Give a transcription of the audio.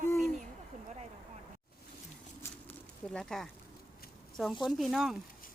ปีนี้มันก็ขึ้นบ่ได้ดอกฮอด สุดแล้วค่ะ สองคนพี่น้อง